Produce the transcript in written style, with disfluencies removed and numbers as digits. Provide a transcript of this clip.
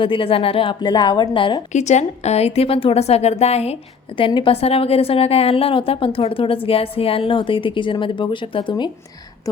दिलं जाणारं, आपल्याला आवडणारं किचन. इथे पण थोडासा गर्दा आहे. त्यांनी पसारा वगैरे सगळा काही आणला नव्हता, पण थोडं थोडंच गॅस हे आणलं होतं इथे किचनमध्ये, बघू शकता तुम्ही.